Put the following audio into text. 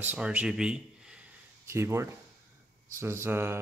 sRGB keyboard. This is a